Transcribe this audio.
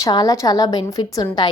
చాలా చాలా బెనిఫిట్స్ ఉంటాయి.